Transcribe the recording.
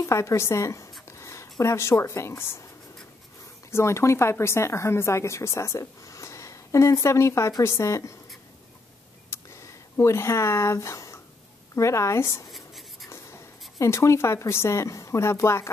25% would have short fangs, because only 25% are homozygous recessive. And then 75% would have red eyes, and 25% would have black